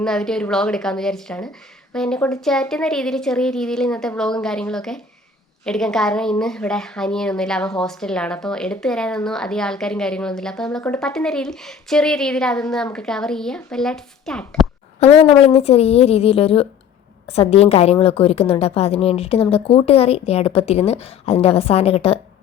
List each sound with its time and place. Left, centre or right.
0.0 s a woman's voice: centre
15.0 s a woman's voice: left